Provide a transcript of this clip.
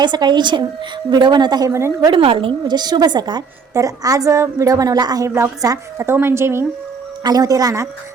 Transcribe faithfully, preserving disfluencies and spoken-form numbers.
सकाळी व्हिडिओ बनवत आहे म्हणून गुड मॉर्निंग, म्हणजे शुभ सकाळ. तर आज व्हिडिओ बनवला आहे ब्लॉगचा, तर तो म्हणजे मी आले होते रानात.